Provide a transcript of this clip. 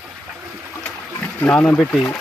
నానబెట్టి.